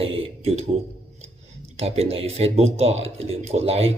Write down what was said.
ใน YouTube ถ้าเป็นใน Facebook ก็อย่าลืมกดไลค์